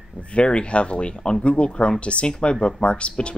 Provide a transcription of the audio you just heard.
very heavily on Google Chrome to sync my bookmarks between